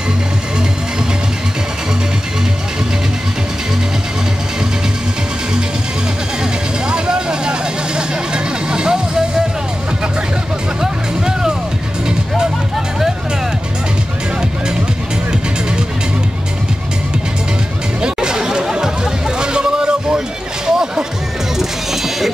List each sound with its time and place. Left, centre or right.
6.9 s vehicle: right
8.6 s music: right
10.8 s music: centre
18.0 s chatter: centre
19.3 s a sound: right
20.6 s music: centre